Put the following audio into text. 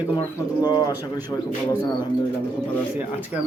আলাইকুম রহমতুল্লাহ। আশা করি সবাই খুব ভালো আছেন। আলহামদুলিল্লাহ, আমি খুব ভালো আছি। আজকে আমি